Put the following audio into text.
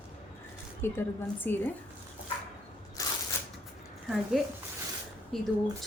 ಈ ಥರದ್ದು ಒಂದು ಸೀರೆ. ಹಾಗೆ ಇದು.